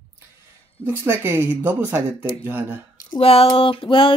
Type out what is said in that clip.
Looks like a double-sided tape, Johanna. Well,